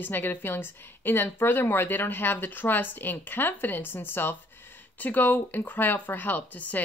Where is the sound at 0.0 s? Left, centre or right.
Left.